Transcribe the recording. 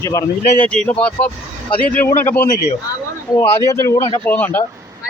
പറഞ്ഞു ഇല്ലേ ചേച്ചി, ഇന്ന് ഇപ്പം അധികത്തിൽ ഊണൊക്കെ പോകുന്നില്ലയോ? ഓ, അധികത്തിൽ ഊണൊക്കെ പോകുന്നുണ്ട്.